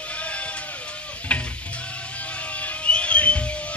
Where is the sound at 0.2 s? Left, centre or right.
Left.